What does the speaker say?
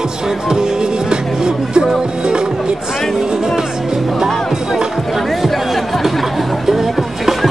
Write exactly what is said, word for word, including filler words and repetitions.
Girl, you know it seems like.